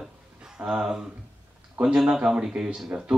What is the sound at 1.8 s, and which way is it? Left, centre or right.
Speech, centre.